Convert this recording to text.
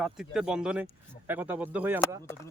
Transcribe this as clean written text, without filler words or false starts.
ভ্রাতৃত্বের বন্ধনে একতাবদ্ধ হয়ে আমরা।